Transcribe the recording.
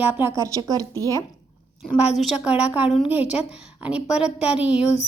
या प्रकारचे करते आहे. बाजूच्या कडा काढून घ्यायच्यात आणि परत त्या रियूज.